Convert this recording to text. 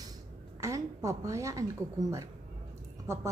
And papaya and cucumber.